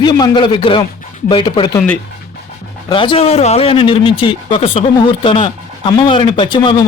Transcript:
మంగళ విగ్రహం బయటపడుతుంది. రాజావారు ఆలయాన్ని నిర్మించి ఒక శుభముహూర్తాన అమ్మవారిని పశ్చిమాభిముఖ.